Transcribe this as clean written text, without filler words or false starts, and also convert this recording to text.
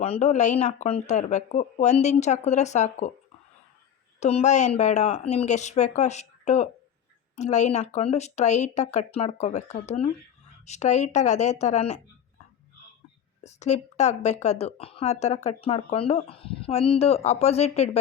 Line ಹಾಕ್ಕೊಳ್ತಾ ಇರಬೇಕು. 1 inch ಹಾಕಿದ್ರೆ ಸಾಕು, ತುಂಬ ಏನು ಬೇಡ. ನಿಮ್ಗೆ ಎಷ್ಟು ಬೇಕೋ ಅಷ್ಟು ಲೈನ್ ಹಾಕ್ಕೊಂಡು ಸ್ಟ್ರೈಟಾಗಿ ಕಟ್ ಮಾಡ್ಕೋಬೇಕು. ಅದನ್ನು ಸ್ಟ್ರೈಟಾಗಿ ಅದೇ ಥರನೇ ಸ್ಲಿಪ್ಟ್ ಆಗಬೇಕದು. ಆ ಥರ ಕಟ್ ಮಾಡಿಕೊಂಡು ಒಂದು ಆಪೋಸಿಟ್ ಇಡಬೇಕು.